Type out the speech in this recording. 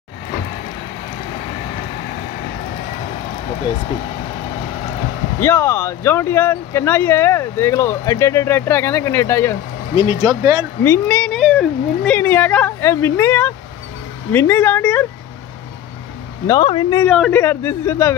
Okay, speak. یا جان ڈیئر کنا ہی ہے، دیکھ لو، ایڈے ایڈے ٹریکٹر ہے کہندے کینیڈا چ۔ Mini John Deere? منی نہیں، منی نہیں ہیگا ایہہ، منی آ، mini John Deere. No, mini John Deere, this is the.